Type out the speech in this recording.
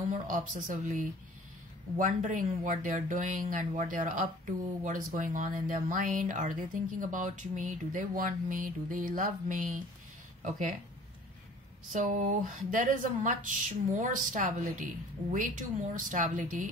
No more obsessively wondering what they are doing and what they are up to, what is going on in their mind. Are they thinking about me? Do they want me? Do they love me? Okay. So there is a much more stability, way too more stability.